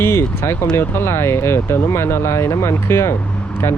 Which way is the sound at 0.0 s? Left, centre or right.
Left.